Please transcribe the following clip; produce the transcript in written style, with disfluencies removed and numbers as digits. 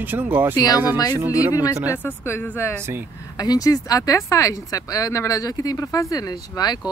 Gente não gosta, mas Tem alma mais a gente não dura muito, livre, mas pra né? essas coisas, é. Sim. A gente até sai, a gente sai, na verdade é o que tem pra fazer, né? A gente vai,